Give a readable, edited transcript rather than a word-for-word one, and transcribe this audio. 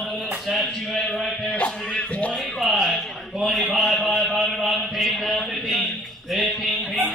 A little statuette right there, so we did 25, 25, 5, 5, 5, 10, now 15, 15, 15.